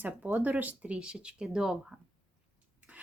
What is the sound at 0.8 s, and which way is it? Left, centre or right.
Speech, centre.